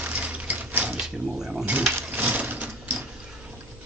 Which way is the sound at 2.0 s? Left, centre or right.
Centre.